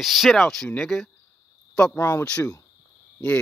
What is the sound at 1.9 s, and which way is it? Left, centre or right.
Speech, left.